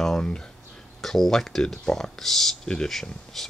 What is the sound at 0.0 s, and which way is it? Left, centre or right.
Speech, left.